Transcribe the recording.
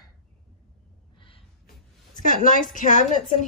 It's got nice cabinets in